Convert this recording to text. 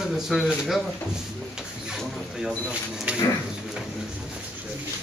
De söyledik ama. Son hafta yazı haftasına geldi.